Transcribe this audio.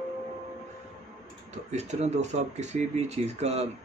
तो इस तरह दोस्तों आप किसी भी चीज़ का।